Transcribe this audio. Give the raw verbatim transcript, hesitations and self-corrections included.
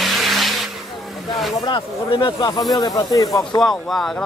Um abraço, um cumprimento para a família, para ti, para o pessoal. Vá.